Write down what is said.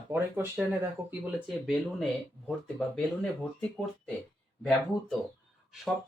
পরের কোশ্চেনে দেখো কি বলেছে, বেলুনে ভর্তি বা বেলুনে ভর্তি করতে ব্যবহৃত সব।